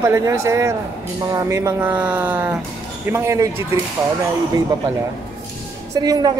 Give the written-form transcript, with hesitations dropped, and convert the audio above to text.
Pala niyan, sir. Yung mga energy drink pa na iba-iba pala. Sir, yung nakita